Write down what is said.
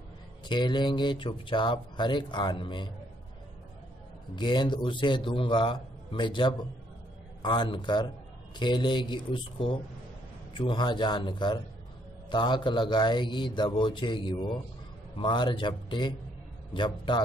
खेलेंगे चुपचाप हर एक आन में। गेंद उसे दूंगा मैं जब आन कर, खेलेगी उसको चूहा जानकर। ताक लगाएगी दबोचेगी वो, मार झपटे झपटा।